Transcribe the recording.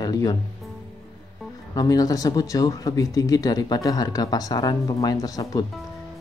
Lyon. Nominal tersebut jauh lebih tinggi daripada harga pasaran pemain tersebut.